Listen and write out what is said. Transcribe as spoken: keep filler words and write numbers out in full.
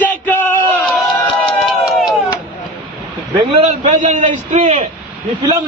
ಬೆಂಗಳೂರಲ್ಲಿ ಬೇಜಾನಿದೆ ಹಿಸ್ಟ್ರಿ. ಈ ಫಿಲಂ.